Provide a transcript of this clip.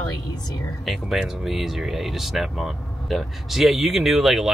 Probably easier. Ankle bands will be easier. Yeah, you just snap them on. So yeah, you can do like a lot.